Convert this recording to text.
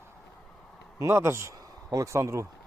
Надо ж Олександру.